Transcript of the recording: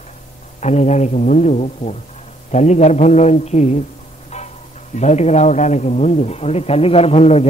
అనేదానికి ముందు, తల్లి గర్భంలోంచి బయటకు రావడానికి ముందు, అంటే తల్లి గర్భంలో.